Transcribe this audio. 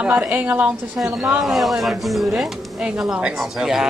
Maar Engeland is helemaal heel erg duur, hè? Engeland. Engeland is heel Ja.